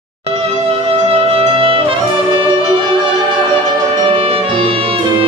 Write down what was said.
(no speech)